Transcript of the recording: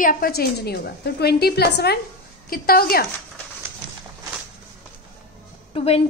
आपका चेंज नहीं होगा। तो 20 प्लस 1 कितना हो गया? 20।